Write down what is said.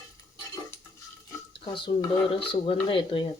का सुंदर सुगंध येतो यात.